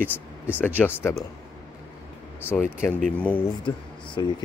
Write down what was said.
It's adjustable, so it can be moved, so you